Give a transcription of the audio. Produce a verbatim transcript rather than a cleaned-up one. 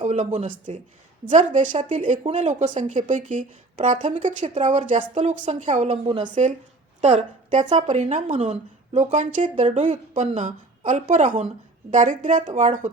अवलंबून असते. जर देशातील एकूण लोकसंख्येपैकी प्राथमिक क्षेत्रावर जास्त लोकसंख्या अवलंबून असेल, तर त्याचा परिणाम म्हणून लोकांचे दरडोई उत्पन्न अल्प राहून दारिद्र्यात वाढ होते.